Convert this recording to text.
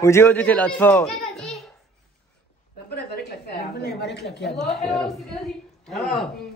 ودي أوضة الأطفال. ربنا يبارك لك فيها يا عم. ربنا يبارك لك يا ابني. الله حلوة قوي السجادة دي. آه.